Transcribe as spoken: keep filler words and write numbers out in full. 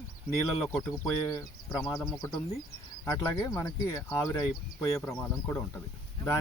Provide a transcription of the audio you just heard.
నీళ్ళల్లో కొట్టుకుపోయే ప్రమాదం ఒకటి ఉంది. అట్లాగే మనకి ఆవిరైపోయే ప్రమాదం కూడా ఉంటుంది. దాని.